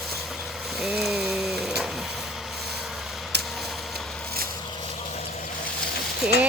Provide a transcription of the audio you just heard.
โอเค